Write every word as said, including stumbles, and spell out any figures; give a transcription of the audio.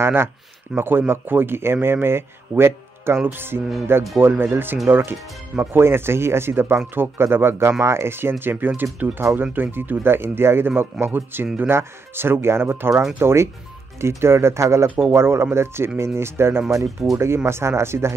मखोई मखोइगी M M A wait कांगलुपसिंगदा gold medal Singh लौरकी। मखोइना चही असिदा पांगथोकदबा gamma Asian championship two thousand twenty two दा इंडियागीदमक महुत सिंदुना सरुक यानबा थौरांग तौरी। ट्विटरदा थागलक्पा वारोल अमदा chief मिनिस्टरना मणिपुरदगी मसाना असिदा।